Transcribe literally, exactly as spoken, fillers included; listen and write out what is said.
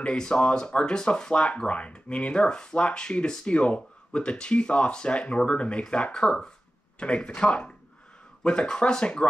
Day saws are just a flat grind, meaning they're a flat sheet of steel with the teeth offset in order to make that curve, to make the cut. With a crescent grind,